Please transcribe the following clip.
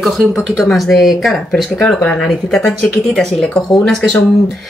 Cogí un poquito más de cara, pero es que claro, con la naricita tan chiquitita, si le cojo unas que son